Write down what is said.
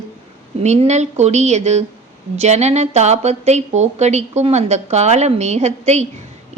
மின்னல் கொடியது. ஜனன தாபத்தைப் போக்கடிக்கும் அந்தக் காள மேகத்தை.